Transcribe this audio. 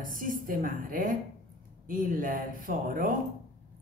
Sistemare il foro.